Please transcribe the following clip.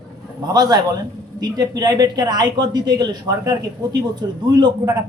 ভাবা যায় বলেন, তিনটে প্রাইভেট কার আয়কর দিতে গেলে সরকারকে প্রতি বছর 2 লক্ষ টাকা।